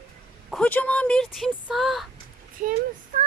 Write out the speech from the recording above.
Kocaman bir timsah. Timsah.